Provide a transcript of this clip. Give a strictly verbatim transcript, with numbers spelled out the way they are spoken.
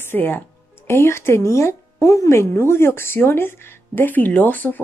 Sea, ellos tenían un menú de opciones de filósofos.